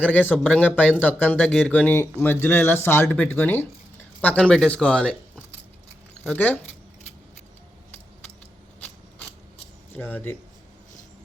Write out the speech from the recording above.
కాకరకాయ శుభ్రంగా పైన తొక్కంతా గీరుకొని మధ్యలో ఇలా సాల్ట్ పెట్టుకొని పక్కన పెట్టేసుకోవాలి. ఓకే, అది.